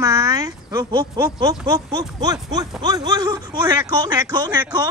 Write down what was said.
ไหมโอ้โหโอ้โหโอ้โหโอ้โหโอ้โหโอ้โหแหกโค้งแหกโค้งแหกโค้ง